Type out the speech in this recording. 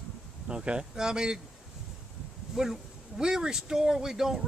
Okay. I mean, when we restore, we don't